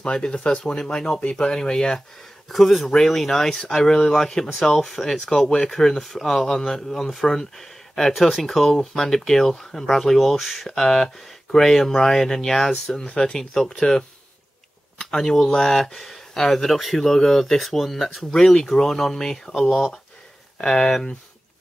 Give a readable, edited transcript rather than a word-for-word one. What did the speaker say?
Might be the first one, it might not be, but anyway, yeah. The cover's really nice. I really like it myself. It's got Whittaker on the front, Tosin Cole, Mandip Gill, and Bradley Walsh, Graham, Ryan, and Yaz, and the 13th Doctor. Annual Lair, the Doctor Who logo. This one that's really grown on me a lot.